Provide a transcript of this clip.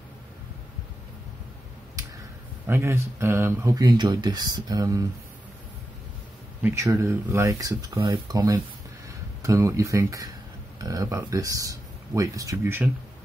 Alright guys, hope you enjoyed this. Make sure to like, subscribe, comment, tell me what you think about this weight distribution.